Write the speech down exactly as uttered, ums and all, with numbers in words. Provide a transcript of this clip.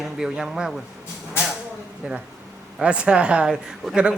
น้องเบลยังมากคุณ นี่นะ อาใช่ก็ต้อง